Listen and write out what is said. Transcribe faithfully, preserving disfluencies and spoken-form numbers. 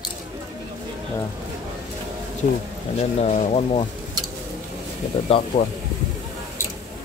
Yeah. Two, and then uh, one more. Get the dark one.